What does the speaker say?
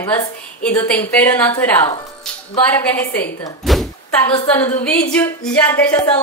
Ervas e do tempero natural. Bora ver a receita! Tá gostando do vídeo? Já deixa seu